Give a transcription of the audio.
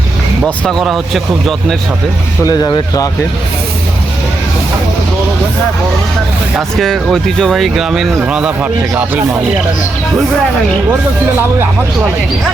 বস্তা করা হচ্ছে খুব যত্নের সাথে, চলে যাবে ট্রাকে। আজকে ঐতিহ্যবাহী গ্রামীণ ঘোড়াধাপ হাট থেকে আপেল মাহমুদ।